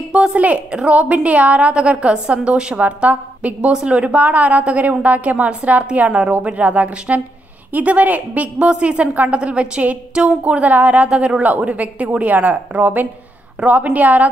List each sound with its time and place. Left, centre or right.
0.1 s a woman's voice: right